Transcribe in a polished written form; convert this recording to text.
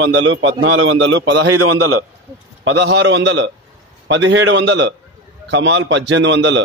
100, 1400, 1500, 1600, 1700, కమాల్ 1800.